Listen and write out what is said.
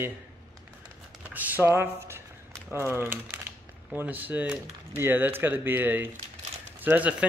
Soft, I want to say, yeah, that's got to be a, so that's a